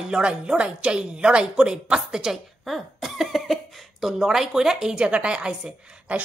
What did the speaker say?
লড়াই লড়াই চাই, লড়াই করে বাঁচতে চাই। হ্যাঁ, তো লড়াই কইরা এই জায়গাটায় আইছে। তাই।